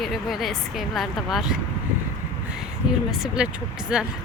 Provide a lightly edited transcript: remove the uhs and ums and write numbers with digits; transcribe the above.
Böyle eski evler de var. Yürümesi bile çok güzel.